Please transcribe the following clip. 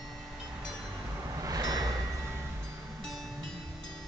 (no speech)